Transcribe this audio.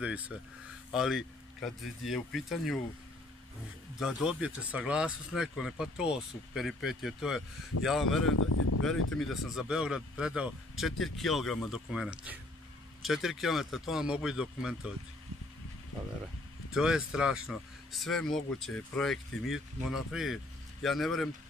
I sve. Ali kad je u pitanju da dobijete saglasnost neko, ne, pa to su peripetije, to je, ja vam verujem, verujte mi da sam za Beograd predao 4 kg dokumenata. 4 km, to vam mogu i dokumentovati. Pa verujem. To je strašno. Sve moguće projekti, mi smo napravili, ja ne verujem.